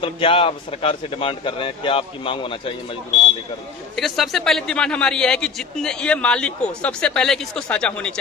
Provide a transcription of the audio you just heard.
तो क्या आप सरकार से डिमांड कर रहे हैं, क्या आपकी मांग होना चाहिए मजदूरों को लेकर? देखिए, सबसे पहले डिमांड हमारी ये है कि जितने ये मालिक को सबसे पहले कि इसको सजा होनी चाहिए।